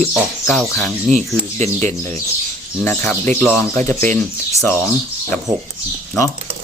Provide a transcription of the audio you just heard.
ออก 9 ครั้งนี่คือเด่นๆเลย นะครับ เลขรองก็จะเป็น 2 กับ 6 เนาะ